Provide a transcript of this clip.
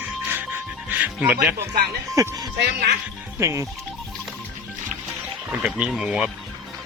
หมดยัง ผมสั่งเนี่ยเซมนะ มันกับมีหมูครับ